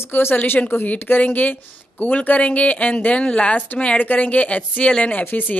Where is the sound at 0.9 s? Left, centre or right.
Left.